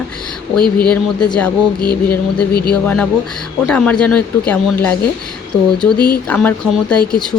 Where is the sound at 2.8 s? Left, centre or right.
Centre.